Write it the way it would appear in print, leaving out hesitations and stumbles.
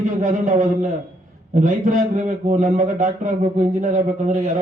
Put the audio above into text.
ಆದ್ರೂ ನಾವು ಅದನ್ನ ರೈತರಾಗಿರ್ಬೇಕು, ನನ್ನ ಮಗ ಡಾಕ್ಟರ್ ಆಗ್ಬೇಕು, ಇಂಜಿನಿಯರ್ ಆಗ್ಬೇಕು ಅಂದ್ರೆ ಯಾರೋ.